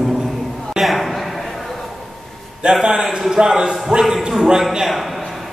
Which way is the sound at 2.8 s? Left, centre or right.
Centre.